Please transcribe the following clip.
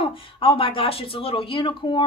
Oh my gosh, it's a little unicorn.